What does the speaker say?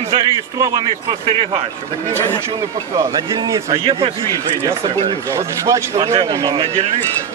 Зареєстрований спостерігач. Так він же нічого не показує. На дільницю. А є посвідчення? Я з собою не взяв. От бачите, А де воно, на дільниці?